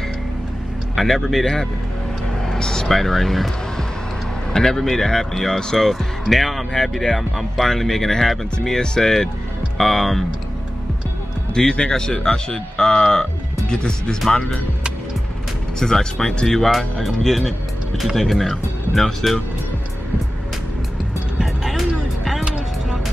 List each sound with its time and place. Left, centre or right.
0.9 s speech: centre
2.4 s vehicle: centre
2.9 s speech: centre
5.9 s speech: centre
11.5 s a man's voice: centre
15.8 s speech: centre
21.4 s music: centre